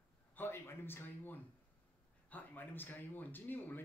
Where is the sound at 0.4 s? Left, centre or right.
Left.